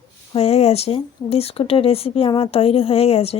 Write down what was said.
হয়ে গেছে। বিস্কুটের রেসিপি আমার তৈরি হয়ে গেছে।